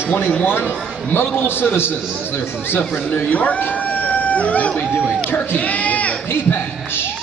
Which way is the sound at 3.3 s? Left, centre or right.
Left.